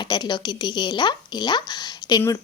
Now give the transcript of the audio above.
వాటర్లోకి దిగేలా ఇలా 2-3.